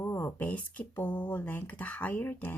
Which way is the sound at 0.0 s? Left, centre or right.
Left.